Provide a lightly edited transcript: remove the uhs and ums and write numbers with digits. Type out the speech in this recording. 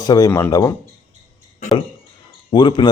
சபை மண்டபம் உறுப்பினர்.